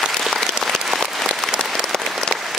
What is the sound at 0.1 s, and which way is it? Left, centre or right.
Applause, centre.